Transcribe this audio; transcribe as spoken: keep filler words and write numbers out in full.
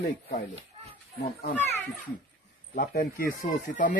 Kailo non an kithi lapen keso sitame.